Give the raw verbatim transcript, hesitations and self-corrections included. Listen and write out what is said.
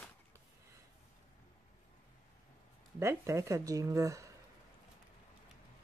Bel packaging.